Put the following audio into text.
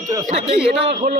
এটা কি? এটা?